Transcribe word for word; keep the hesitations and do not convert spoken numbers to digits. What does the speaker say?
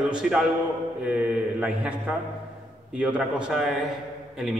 Reducir algo eh, la ingesta y otra cosa es eliminar.